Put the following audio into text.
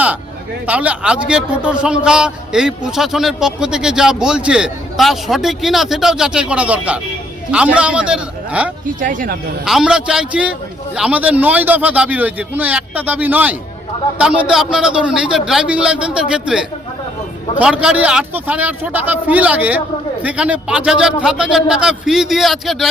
তাহলে আজকে টোটোর সংখ্যা এই প্রশাসনের পক্ষ থেকে যা বলছে তা সঠিক কিনা সেটাও যাচাই করা দরকার। আমরা আমাদের, হ্যাঁ, কি চাইছেন আপনারা? আমরা চাইছি, আমাদের 9 দফা দাবি রয়েছে, কোনো একটা দাবি নয়। তার মধ্যে আপনারা ধরুন এই যে ড্রাইভিং লাইসেন্সের ক্ষেত্রে সরকারি 800 850 টাকা ফি লাগে, সেখানে 5000 7000 টাকা ফি দিয়ে আজকে।